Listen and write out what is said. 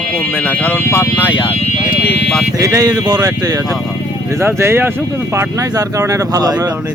কমবে না, কারণ পাট নাই আর এমনি বাড়তে। এটাই যে বড় একটা ইয়ে। হ্যাঁ। রেজাল্ট যেই আসুক, কিন্তু পাট নাই, যার কারণে এটা ভালো। আমরা এই কারণে।